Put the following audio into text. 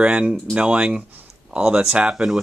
Knowing all that's happened with